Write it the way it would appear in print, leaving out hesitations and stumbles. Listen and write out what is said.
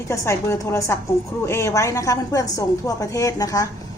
จะใส่เบอร์โทรศัพท์ของครูเอไว้นะคะ เพื่อนๆส่งทั่วประเทศนะคะ